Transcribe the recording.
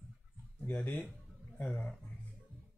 Regardez.